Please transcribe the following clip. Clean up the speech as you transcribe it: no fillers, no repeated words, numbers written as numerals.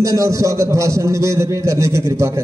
और स्वागत भाषण निवेदन करने की कृपा करें।